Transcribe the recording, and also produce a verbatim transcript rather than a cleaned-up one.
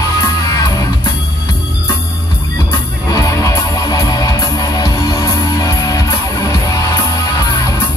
(no speech)